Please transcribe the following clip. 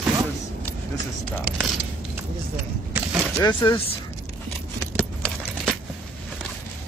This is stuff. What is that? This is.